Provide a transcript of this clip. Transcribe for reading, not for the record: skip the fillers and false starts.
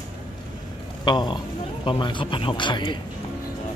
ก็ประมาณข้าวผัดห่อไข่